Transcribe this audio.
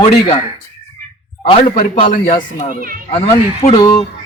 మోడీ గారు వాళ్ళు పరిపాలన చేస్తున్నారు. అందువల్ల ఇప్పుడు